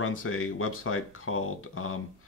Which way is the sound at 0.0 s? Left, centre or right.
Left.